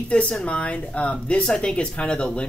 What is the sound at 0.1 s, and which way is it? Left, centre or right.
Speech, centre.